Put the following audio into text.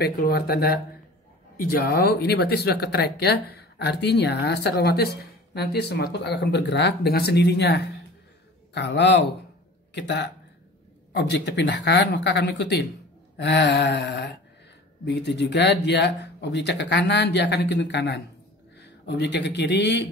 Keluar tanda hijau, ini berarti sudah ke track ya. Artinya secara otomatis nanti smartbot akan bergerak dengan sendirinya. Kalau kita objek terpindahkan, maka akan mengikuti. Nah, begitu juga dia objeknya ke kanan, dia akan ikutin ke kanan. Objeknya ke kiri,